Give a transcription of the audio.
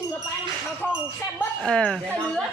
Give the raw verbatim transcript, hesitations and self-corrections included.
เหลือไปเขาทองแซ่บเบิด เออ ไม่เหลือ